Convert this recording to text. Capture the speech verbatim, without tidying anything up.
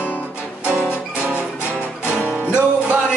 Nobody.